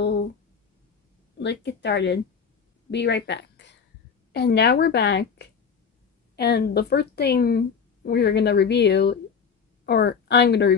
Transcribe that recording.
Let's get started. Be right back. And now we're back. And the first thing we're gonna review, or I'm gonna